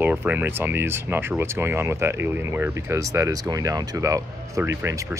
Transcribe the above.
Lower frame rates on these. Not sure what's going on with that Alienware because that is going down to about 30 frames per